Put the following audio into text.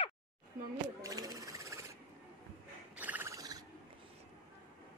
Mummy बताइए।